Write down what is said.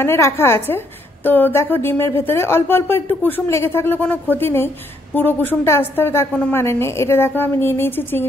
মানে রাখা আছে। তো দেখো ডিমের ভেতরে অল্প অল্প একটু কুসুম লেগে থাকলে কোনো ক্ষতি নেই, পুরো কুসুমটা আসতে হবে তার কোনো মানে নেই। এটা দেখো আমি নিয়ে নিয়েছি চিংড়ি।